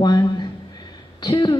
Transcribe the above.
1, 2.